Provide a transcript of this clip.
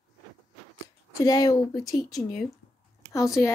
Today I will be teaching you how to get